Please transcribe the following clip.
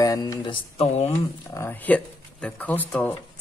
When the storm hit the coastal.